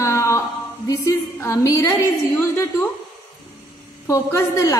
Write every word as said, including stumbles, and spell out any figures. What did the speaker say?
This is mirror is used to focus the.